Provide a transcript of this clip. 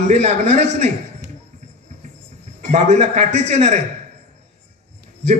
आंबे लागणारच नाही, बाबळीला काटेच येणार आहे. जे.